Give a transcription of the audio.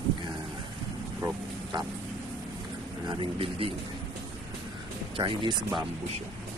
Rooftop ng aming building. Chinese bamboo siya.